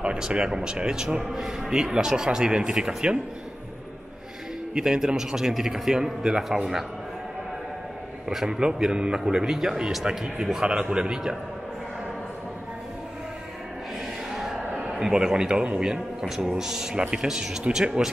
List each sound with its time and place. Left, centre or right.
0.0 s a man's voice: centre
4.7 s a man's voice: centre
8.3 s a man's voice: centre
15.0 s a man's voice: centre